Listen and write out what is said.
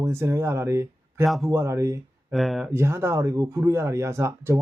ဝင်ဆင်ရတာတွေဖျားဖူးရတာတွေအဲရဟန္တာတွေကိုဖူးတွေ့ရတာတွေအစကြုံ။